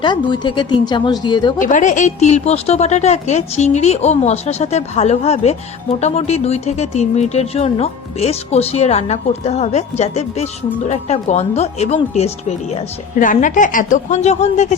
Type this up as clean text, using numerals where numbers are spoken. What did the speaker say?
2 থেকে 3 চামচ দিয়ে দেবো। এবারে এই তিল পোস্ত বাটাটাকে চিংড়ি ও মশলার সাথে ভালোভাবে মোটামুটি 2 থেকে 3 মিনিটের জন্য বেশ কষিয়ে রান্না করতে হবে, যাতে বেশ সুন্দর একটা গন্ধ এবং টেস্ট বেরিয়ে আসে। রান্নাটা এতক্ষণ যখন দেখেছি।